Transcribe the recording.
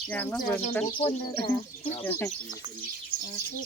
ย่างมาเบิ่ง ส่วนบุคคลเด้อค่ะ ผู้